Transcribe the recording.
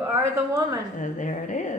Are the woman. There it is.